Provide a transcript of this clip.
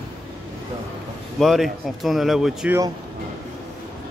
Bon allez, on retourne à la voiture.